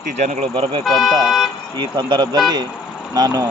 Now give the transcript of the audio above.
ಜನಗಳು ಬರಬೇಕು ಅಂತ ಈ ಸಂದರ್ಭದಲ್ಲಿ ನಾನು.